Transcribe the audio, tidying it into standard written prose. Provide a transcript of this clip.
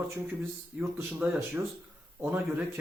Çünkü biz yurt dışında yaşıyoruz. Ona göre.